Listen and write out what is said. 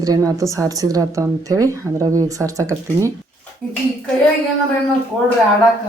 ಏನಾಯ್ತು, ಸಾರ್ಸಿದ್ರಾತು ಅಂಥೇಳಿ ಅದ್ರಾಗ ಈಗ ಸಾರ್ಸಕತ್ತೀನಿ. ಕೈಯಾಗ ಏನಾರ ಏನಾರ ಕೊಡ್ರಿ ಆಡಾಕ.